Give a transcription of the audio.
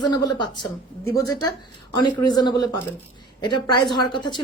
রিজনেবলে পাচ্ছেন, দিব যেটা অনেক রিজনেবলে পাবেন। এটা প্রাইস হওয়ার কথা ছিল।